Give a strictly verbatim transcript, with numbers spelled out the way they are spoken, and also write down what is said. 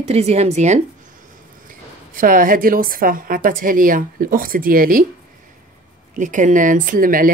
تريزيها مزيان. فهذه الوصفة عطاتها ليا الأخت ديالي اللي كان نسلم عليها.